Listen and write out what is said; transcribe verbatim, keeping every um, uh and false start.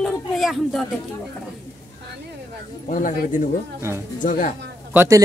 रुपैआ हम दऽ देली ओकरा। पन्ध्र लाख रुपियाँ दिनुभयो जग्गा। कतिले?